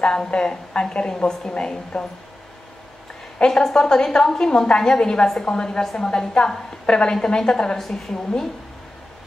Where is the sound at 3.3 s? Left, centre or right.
Centre.